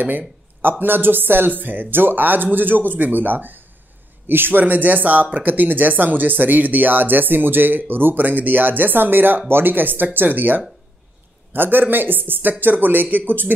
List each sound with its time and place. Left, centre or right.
0.6 s speech: right